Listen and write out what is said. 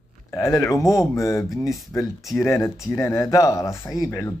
على العموم بالنسبة لل terrain، ال terrain هذا راه صعيب على.